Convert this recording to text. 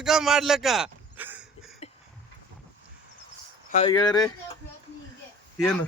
ಮಾಡ್ಲಕ್ಕ. ಹಾಗೆ ಹೇಳ್ರಿ ಏನು?